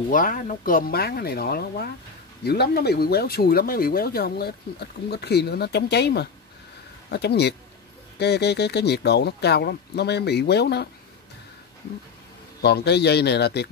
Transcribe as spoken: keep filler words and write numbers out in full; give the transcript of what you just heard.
Quá nấu cơm bán cái này nọ nó quá dữ lắm, nó bị bị quéo, xui lắm mới bị quéo chứ không ít, ít cũng ít khi nữa nó chống cháy mà, nó chống nhiệt, cái cái cái cái nhiệt độ nó cao lắm nó mới bị quéo nó. Còn cái dây này là tuyệt.